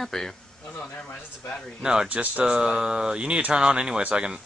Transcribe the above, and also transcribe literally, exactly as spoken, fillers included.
Happy. Oh no, never mind. It's a battery. No, just, uh, you need to turn on anyway so I can.